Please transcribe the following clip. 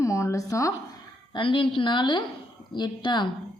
Modulus of ரெண்டு into நாலு எட்டா?